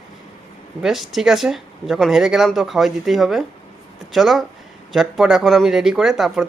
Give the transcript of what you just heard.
বেশ ঠিক আছে, যখন হেরে গেলাম তো খাওয়াই দিতেই হবে। চলো ঝটপট এখন আমি রেডি করে তারপর।